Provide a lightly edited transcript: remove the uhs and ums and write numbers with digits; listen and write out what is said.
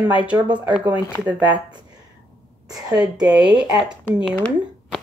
My gerbils are going to the vet today at noon.